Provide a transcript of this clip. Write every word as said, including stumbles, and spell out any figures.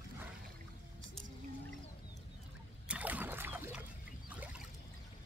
(no speech)